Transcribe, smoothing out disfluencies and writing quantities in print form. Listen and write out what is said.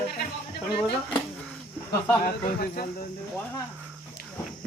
আমি বলবো।